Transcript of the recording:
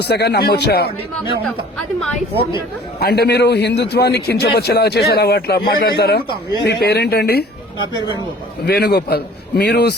పుస్తకాన్ని నమ్మొచ్చా? మేము అమ్ముతాం. అది మా ఇష్టం కదా. అంటే మీరు హిందుత్వాన్ని కించపరిచేలా చేసేలాగా అట్లా మాట్లాడతారా? మీ పేరేంటండి? నా పేరు వేణుగోపాల్. వేణుగోపాల్. మీరు.